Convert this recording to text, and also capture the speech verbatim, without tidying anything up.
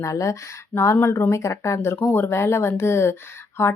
Normal ரூமே கரெக்டாக இருந்திருக்கும். ஒரு வேளை வந்து ஹாட்.